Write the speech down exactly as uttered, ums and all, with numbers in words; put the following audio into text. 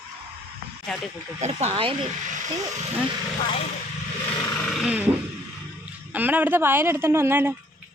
ചവിട്ടി കൂട്ടും. പായല്. ഉം. നമ്മുടെ അവിടുത്തെ പായലെടുത്തോണ്ട് വന്നാലോ?